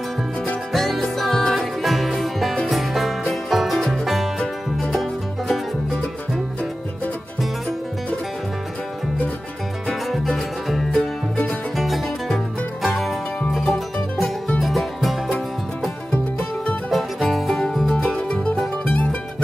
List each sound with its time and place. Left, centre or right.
0.7 s music: centre
9.8 s music: centre
16.1 s music: left
16.9 s music: centre
18.3 s music: left